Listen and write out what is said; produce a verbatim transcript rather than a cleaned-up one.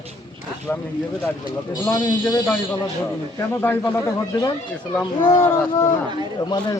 ইসলামী হিসেবে দাঁড়িপাল্লা। ইসলামী হিসেবে দাঁড়িপাল্লা ভোট দেবেন। কেন দাঁড়িপাল্লাতে ভোট দেবেন? ইসলাম রাষ্ট্র না। মানে।